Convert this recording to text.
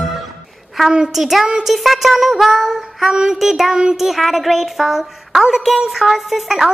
Humpty Dumpty sat on a wall. Humpty Dumpty had a great fall. All the king's horses and all